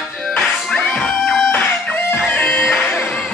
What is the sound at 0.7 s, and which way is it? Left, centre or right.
Music, centre.